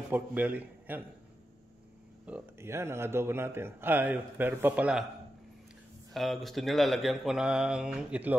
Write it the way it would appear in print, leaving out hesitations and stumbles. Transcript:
Pork belly. Yan. So, yan ang adobo natin. Ay, meron pa pala. Gusto nila lagyan ko ng itlog.